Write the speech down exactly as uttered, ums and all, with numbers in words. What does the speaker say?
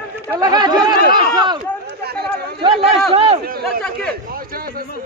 चल लगा, चल चल।